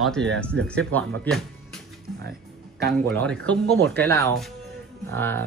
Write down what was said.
Nó thì được xếp gọn vào kia. Đấy. Căng của nó thì không có một cái nào.